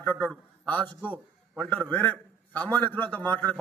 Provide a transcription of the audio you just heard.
మాట్లాడతాడు. లాస్ట్కు అంటారు వేరే సామాన్య మాట్లాడే.